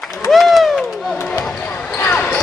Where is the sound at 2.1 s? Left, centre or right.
Centre.